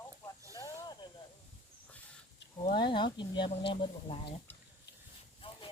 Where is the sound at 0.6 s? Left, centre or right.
Centre.